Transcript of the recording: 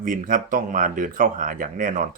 วินครับต้องมาเดินเข้าหาอย่างแน่นอน